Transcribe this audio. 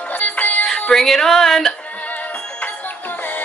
Bring it on!